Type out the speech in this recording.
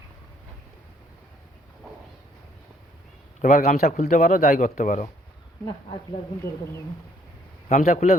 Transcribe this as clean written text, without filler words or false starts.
এবার গামছা খুলতে পারো, যাই করতে পারো। না, আর খোলার কোনো দরকার নেই। গামছা খুলে।